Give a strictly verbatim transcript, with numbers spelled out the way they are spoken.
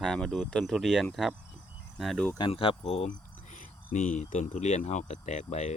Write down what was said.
พามาดูต้นทุเรียนครับ มาดูกันครับผม นี่ต้นทุเรียนเฮาก็แตกใบ